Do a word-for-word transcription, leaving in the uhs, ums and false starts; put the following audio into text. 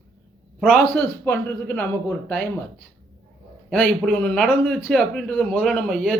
Process பண்ணுறதுக்கு நமக்கு ஒரு டைம் ஆச்சு. ஏன்னா இப்படி ஒன்று நடந்துருச்சு அப்படின்றத முதல்ல நம்ம ஏ.